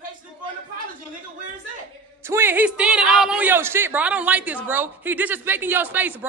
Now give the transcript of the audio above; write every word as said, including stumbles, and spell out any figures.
Patiently for an apology, nigga. Where is that? Twin, he's standing all on your shit, bro. I don't like this, bro. He disrespecting your space, bro.